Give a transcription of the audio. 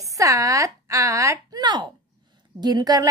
7, 8, 9। गिनकर।